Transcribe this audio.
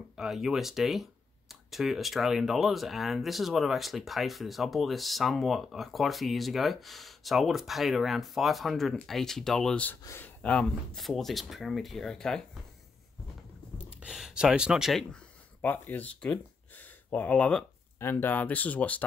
USD to Australian dollars, and this is what I've actually paid for this. I bought this somewhat quite a few years ago, so I would have paid around $580 for this pyramid here, okay? So it's not cheap, but it's good. Well, I love it. And this is what